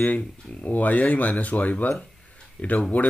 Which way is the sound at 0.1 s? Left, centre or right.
Left.